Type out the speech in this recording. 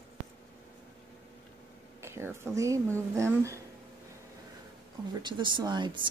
Carefully move them over to the slides.